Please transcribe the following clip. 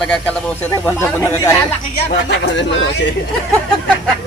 Nagkakalabaw sir, banda mo nakakain. Lalaki yan. Bata pa rin lumaki.